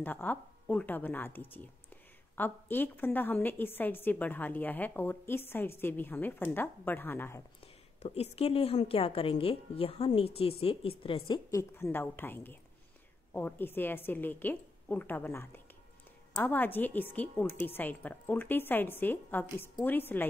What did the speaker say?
आप उल्टा बना दीजिए। अब एक फंदा हमने इस साइड से बढ़ा लिया है और इस साइड से भी हमें फंदा बढ़ाना है। तो इसके लिए हम क्या करेंगे, यहाँ नीचे से इस तरह से एक फंदा उठाएंगे और इसे ऐसे लेके उल्टा बना देंगे। अब आ जाइए इसकी उल्टी साइड पर। उल्टी साइड से अब इस पूरी सिलाई।